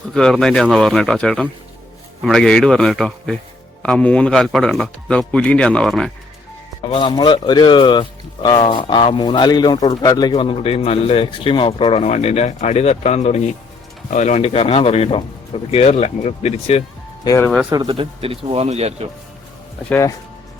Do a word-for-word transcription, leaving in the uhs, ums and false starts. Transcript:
കയറുന്നതിന്റെ ആണെന്നാ പറഞ്ഞു കേട്ടോ ചേട്ടൻ, നമ്മുടെ ഗൈഡ് പറഞ്ഞു കേട്ടോ. ദേ, ആ മൂന്ന് കാൽപ്പാട് കണ്ടോ, ഇതൊക്കെ പുലിന്റെ ആണെന്നാ പറഞ്ഞേ. അപ്പോൾ നമ്മൾ ഒരു ആ, ആ മൂന്നാല് കിലോമീറ്റർ ഉൾക്കാട്ടിലേക്ക് വന്നപ്പോഴത്തേക്കും നല്ല എക്സ്ട്രീം ഓഫ് റോഡാണ്. വണ്ടീന്റെ അടി തട്ടാൻ തുടങ്ങി, അതുപോലെ വണ്ടി കറങ്ങാൻ തുടങ്ങി കേട്ടോ. അത് കയറില്ല, നമുക്ക് തിരിച്ച് റിവേഴ്സ് എടുത്തിട്ട് തിരിച്ചു പോകാമെന്ന് വിചാരിച്ചു. പക്ഷേ.